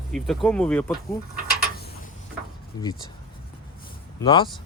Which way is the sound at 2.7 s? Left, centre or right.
Centre.